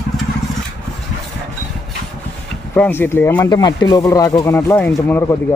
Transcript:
Friends ఇట్లా ఏమంటే మట్టి లోపల రాకోకున్నట్ల ఇంటి ముందర కొద్దిగా.